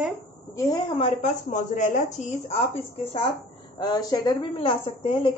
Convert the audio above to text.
ये है हमारे पास मोज़रेला चीज़। आप इसके साथ शेडर भी मिला सकते हैं, लेकिन।